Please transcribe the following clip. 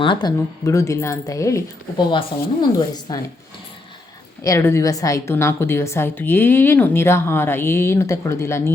ಮಾತನ್ನು ಬಿಡುವುದಿಲ್ಲ ಅಂತ ಹೇಳಿ ಉಪವಾಸವನ್ನು ಮುಂದುವರಿಸ್ತಾನೆ. 2 ದಿವಸ ಆಯಿತು, 4 ದಿವಸ ಆಯಿತು, ಏನು ನಿರಾಹಾರ, ಏನು ತಗೊಳ್ಳೋದಿಲ್ಲ.